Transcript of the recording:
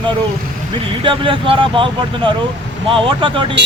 మీరు ఈడబ్ల్యూఎస్ ద్వారా బాగుపడుతున్నారు. మా ఓట్లతోటి.